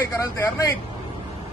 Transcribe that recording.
करायला तयार नाहीत.